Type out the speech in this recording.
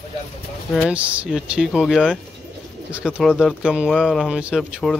Friends ये ठीक हो गया है, इसका थोड़ा दर्द कम हुआ है और हम इसे अब छोड़।